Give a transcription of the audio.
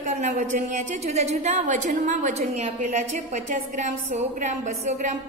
પ્રકારના વજનિયા છે, જુદા જુદા વજનમાં વજનિયા આપેલા છે. 50 ગ્રામ, 100 ગ્રામ, 200 ગ્રામ.